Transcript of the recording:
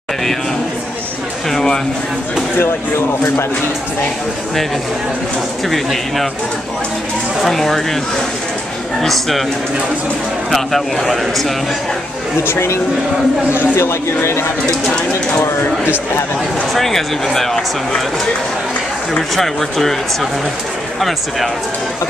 Heavy, I don't know why. You feel like you're a little hurt by the heat today? Maybe. Could be the heat, you know. From Oregon, used to not that warm weather, so. The training, did you feel like you're ready to have a good time or just haven't? Training hasn't been that awesome, but we're trying to work through it, so I'm gonna sit down. Okay.